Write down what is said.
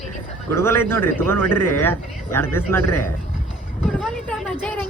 ಕುಡ್ಗೋಲ್ ಐತ್ ನೋಡ್ರಿ, ತಗೊಂಡ್ ನೋಡ್ರಿ, ಎರಡು ಪೀಸ್ ಮಾಡ್ರಿ. ಕುಡ್ಗೋಲಿಟ್ಟ ಮಜಾ.